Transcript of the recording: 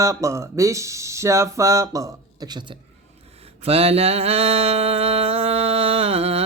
বিশাফাক একসাথে। ফালা।